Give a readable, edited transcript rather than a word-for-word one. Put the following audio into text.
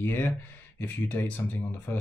Year. If you date something on the 1st